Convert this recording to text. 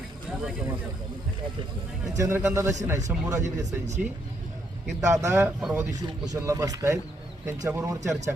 चंद्रकांत दादाशी नाही, शंभूराजे देसाईंशी, की दादा परवा दिवशी उपोषणाला बसतायत, त्यांच्याबरोबर चर्चा.